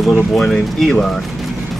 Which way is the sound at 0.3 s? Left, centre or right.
Centre.